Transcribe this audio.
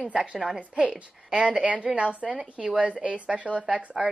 Section on his page. And Andrew Nelson, he was a special effects artist.